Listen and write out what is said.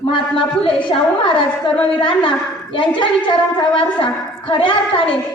महात्मा फुले, शाहू महाराज, कर्मवीर अण्णा यांच्या विचारांचा वारसा खऱ्या अर्थाने.